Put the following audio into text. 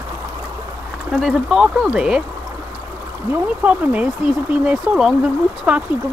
Now there's a bottle there. The only problem is these have been there so long, the roots have actually